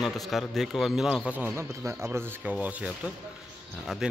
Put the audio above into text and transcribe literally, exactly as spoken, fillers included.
Bundan tashqari Deko va Milano fasonidan bittadan образец ga olib olishyapti. Отдельно.